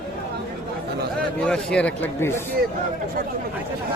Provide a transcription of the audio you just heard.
82 আর 1 lakh 20।